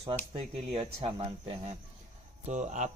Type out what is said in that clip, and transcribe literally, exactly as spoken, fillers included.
स्वास्थ्य के लिए अच्छा मानते हैं। तो आप।